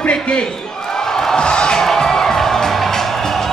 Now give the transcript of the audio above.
Freguês.